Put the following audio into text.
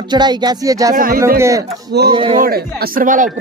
चढ़ाई कैसी है? जैसे मतलब के वो रोड है असर वाला।